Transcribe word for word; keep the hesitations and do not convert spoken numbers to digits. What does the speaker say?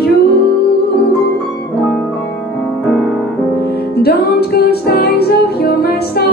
You don't close eyes of you're my star.